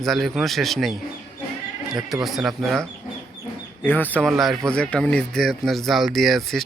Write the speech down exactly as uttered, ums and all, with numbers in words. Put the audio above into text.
জালের কোনো শেষ নেই, দেখতে পাচ্ছেন আপনারা। এই হচ্ছে আমার লাউয়ের প্রজেক্ট। আমি নিচ দিয়ে আপনার জাল দিয়ে।